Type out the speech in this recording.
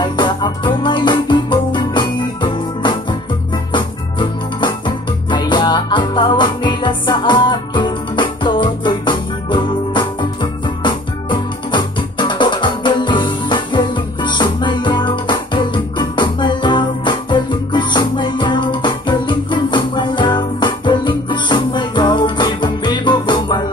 Kaya ako ngayon bibong-bibo. Kaya ang tawag nila sa akin, Totoy Bibo. Oh, ang galing, galing ko sumayaw, galing ko gumalaw, galing ko sumayaw, galing ko gumalaw, galing ko sumayaw, bibong-bibo gumalaw.